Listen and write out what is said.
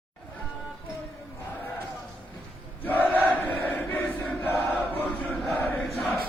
Görərdin bizim də bu günləri.